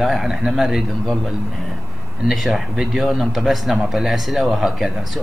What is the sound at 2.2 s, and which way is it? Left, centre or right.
Speech, centre.